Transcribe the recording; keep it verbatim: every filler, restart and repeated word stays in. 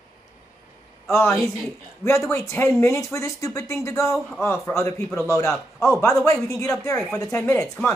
Oh, he's... He, we have to wait ten minutes for this stupid thing to go? Oh, for other people to load up. Oh, by the way, we can get up there for the ten minutes. Come on.